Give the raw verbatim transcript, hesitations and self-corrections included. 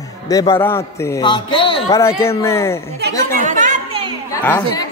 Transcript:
Desbarate. ¿Para qué? Para que me... ¿Ah?